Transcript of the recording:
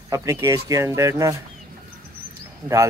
अपने केज के अंदर ना डाल।